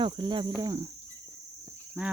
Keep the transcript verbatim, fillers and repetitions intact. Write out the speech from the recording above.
ขึ้นแล้วพี่เล้ง